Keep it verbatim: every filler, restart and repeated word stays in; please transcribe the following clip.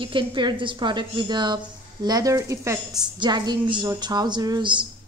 You can pair this product with a leather effects jeggings or trousers.